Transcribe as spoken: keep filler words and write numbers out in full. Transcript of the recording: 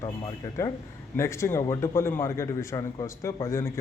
Market. Next ఇంకా Vaddupalli market విషయానికి వస్తే పదిహేను.